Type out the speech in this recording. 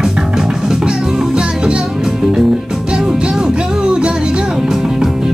Go, Johnny, go. Go, go, go, Johnny, go.